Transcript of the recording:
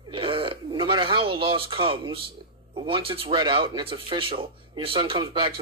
No matter how a loss comes, once it's read out and it's official, your son comes back to